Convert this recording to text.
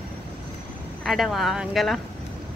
அட வாங்கலாம்.